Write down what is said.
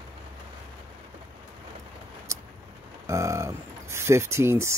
15